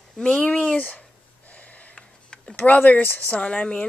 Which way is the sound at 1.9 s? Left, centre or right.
Left.